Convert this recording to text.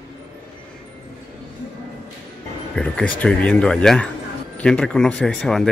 Pero ¿qué estoy viendo allá? ¿Quién reconoce esa bandera?